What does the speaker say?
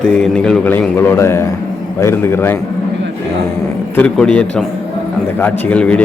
நிகழ்வுகளையும் உங்களோட பகிர்ந்துக்கிறேன். திருக்கொடியேற்றம் அந்த காட்சிகள் வீடியோ.